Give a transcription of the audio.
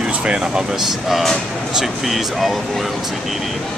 Huge fan of hummus, chickpeas, olive oil, tahini.